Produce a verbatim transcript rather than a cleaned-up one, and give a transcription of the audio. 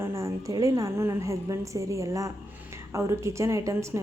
ಅಂಥೇಳಿ ನಾನು ನನ್ನ ಹಸ್ಬೆಂಡ್ ಸೇರಿ ಎಲ್ಲ ಅವರು ಕಿಚನ್ ಐಟಮ್ಸ್ನ.